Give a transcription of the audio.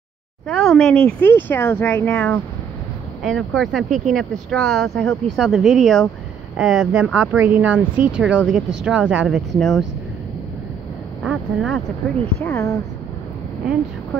So many seashells right now. And of course I'm picking up the straws. I hope you saw the video of them operating on the sea turtle to get the straws out of its nose. Lots and lots of pretty shells. And of course,